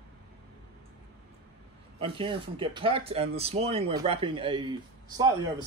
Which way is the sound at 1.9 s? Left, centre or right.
Centre.